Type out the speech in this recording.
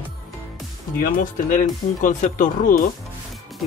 digamos, tener un concepto rudo.